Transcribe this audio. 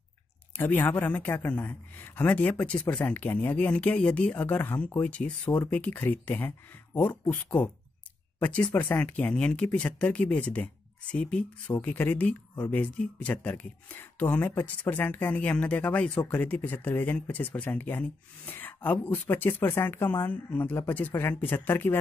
अब यहाँ पर हमें क्या करना है, हमें दिया 25% की हानि, यानी कि यदि अगर हम कोई चीज़ 100 रुपये की खरीदते हैं और उसको 25% की हानि यानी कि 75 की बेच दें, CP 100 की खरीदी और बेच दी 75 की, तो हमें 25% का यानी कि हमने देखा भाई 100 खरीदी 75 बेच यानी कि 25% की हानि। अब उस 25% का मान मतलब 25% 75 की।